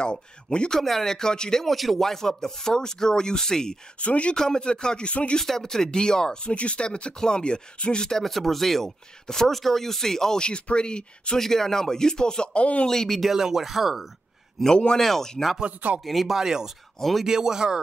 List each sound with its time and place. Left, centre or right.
0.0 s speech: left
0.7 s speech: centre
1.7 s speech: centre
4.0 s speech: left
4.4 s speech: centre
5.4 s speech: centre
6.5 s speech: left
8.2 s speech: centre
10.4 s speech: left
11.3 s speech: centre
13.2 s speech: centre
16.3 s speech: centre
17.0 s speech: centre
17.3 s speech: centre